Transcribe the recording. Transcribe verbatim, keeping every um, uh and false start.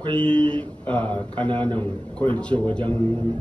Akwai ƙananan, ko in ce wajen.